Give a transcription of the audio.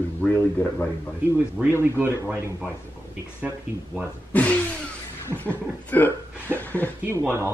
Was really good at riding bicycles. He was really good at riding bicycles, except he wasn't. He won all